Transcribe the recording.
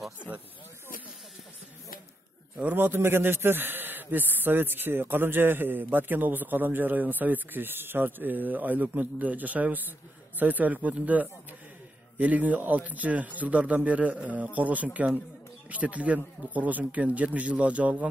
Урматтуу мекендештер, биз Советский Кадамжай, Баткен облусу, Кадамжай району, Советский шаар айыл өкмөтүндө жашайбыз. Советский айыл өкмөтүндө 56-жылдардан бери коргошун кен иштетилген. Бул коргошун кен 70 жылда жабылган.